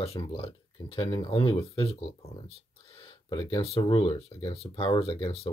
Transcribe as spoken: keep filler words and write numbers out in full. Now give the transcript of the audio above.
Flesh and blood, contending only with physical opponents, but against the rulers, against the powers, against the